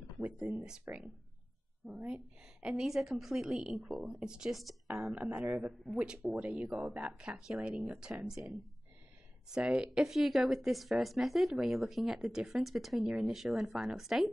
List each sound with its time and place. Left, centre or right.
0.9 s speech: right
1.9 s a woman's voice: centre
8.2 s a woman's voice: centre